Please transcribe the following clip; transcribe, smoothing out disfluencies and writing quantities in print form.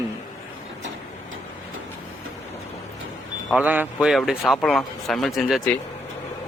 அவ்வளோதாங்க, போய் அப்படியே சாப்பிட்லாம். சமையல் செஞ்சாச்சு.